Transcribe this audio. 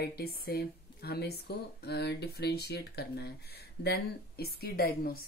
से हमें इसको डिफ्रेंशिएट करना है। Then इसकी डायग्नोसिस।